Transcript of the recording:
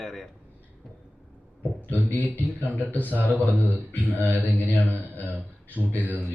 അറിയാം. 2018 കണ്ടിട്ട് സാറ് പറഞ്ഞത്, അതായത് എങ്ങനെയാണ് ഷൂട്ട് ചെയ്തതെന്ന്.